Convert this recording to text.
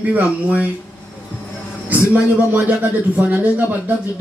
Bammwe simanyi oba mwanjagadde tufaanane nga ba David.